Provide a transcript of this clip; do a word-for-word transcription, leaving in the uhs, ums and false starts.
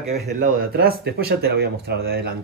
Que ves del lado de atrás, después ya te la voy a mostrar de adelante.